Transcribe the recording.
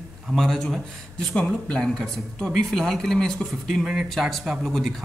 हमारा जो है जिसको हम लोग प्लान कर सकते हैं। तो अभी फ़िलहाल के लिए मैं इसको 15 मिनट चार्ट्स पे आप लोगों को दिखा।